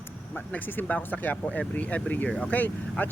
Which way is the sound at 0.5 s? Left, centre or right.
Left.